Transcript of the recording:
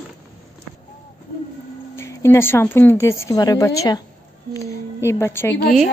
Ина шампуни детский барои бача. И бачагӣ.